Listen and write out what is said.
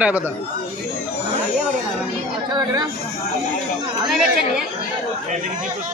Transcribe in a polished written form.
है बता। अच्छा लग रहा है।